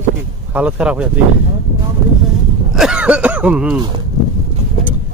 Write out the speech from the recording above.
हालत ख़राब हो जाती है।